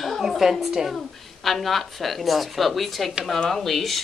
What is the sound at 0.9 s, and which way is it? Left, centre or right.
A woman's voice, centre.